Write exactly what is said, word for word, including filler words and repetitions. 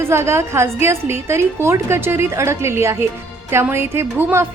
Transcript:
जागा खासगी असली तरी कोर्ट कचेरीत अडकलेली आहे. त्यामुळे इथे भूमाफिया.